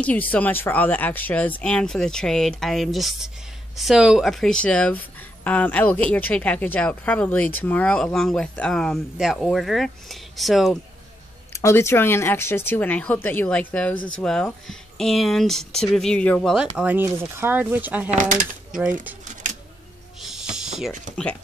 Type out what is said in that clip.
Thank you so much for all the extras and for the trade. I am just so appreciative. I will get your trade package out probably tomorrow along with that order. So I'll be throwing in extras too, and I hope that you like those as well. And to review your wallet, all I need is a card, which I have right here. Okay.